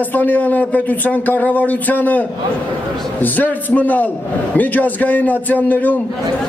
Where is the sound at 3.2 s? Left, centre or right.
Left.